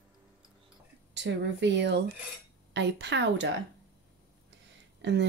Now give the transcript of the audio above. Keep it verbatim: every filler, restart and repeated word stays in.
to reveal a powder. And then